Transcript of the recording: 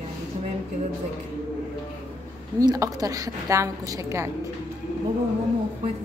يعني تمام كده تذاكر. مين أكتر حد دعمك وشجعك؟ بابا وماما واخواتي.